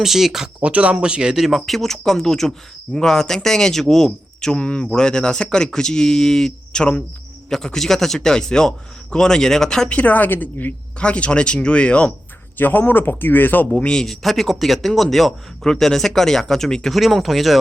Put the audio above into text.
가끔씩 어쩌다 한 번씩 애들이 막 피부 촉감도 좀 뭔가 땡땡해지고 좀 뭐라 해야 되나, 색깔이 그지처럼 약간 그지 같아질 때가 있어요. 그거는 얘네가 탈피를 하기 전에 징조예요. 이제 허물을 벗기 위해서 몸이 이제 탈피 껍데기가 뜬 건데요. 그럴 때는 색깔이 약간 좀 이렇게 흐리멍텅해져요.